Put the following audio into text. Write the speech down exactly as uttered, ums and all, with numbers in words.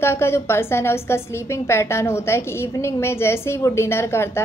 का जो पर्सन है उसका स्लीपिंग पैटर्न होता है कि इवनिंग में जैसे ही वो डिनर करता।